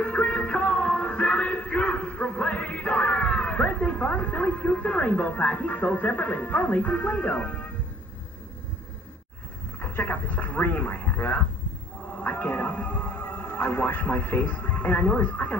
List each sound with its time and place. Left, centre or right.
0.0 s music: left
9.8 s speech: left